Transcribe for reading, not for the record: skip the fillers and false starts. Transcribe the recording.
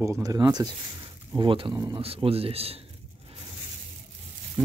Болт на 13. Вот он у нас, вот здесь.